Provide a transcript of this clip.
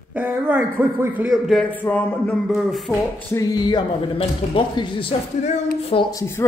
Right, quick weekly update from number 40. I'm having a mental blockage this afternoon. 43.